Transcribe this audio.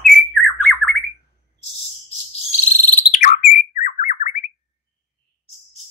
(no speech)